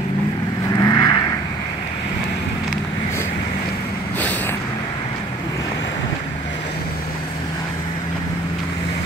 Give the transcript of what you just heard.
(no speech)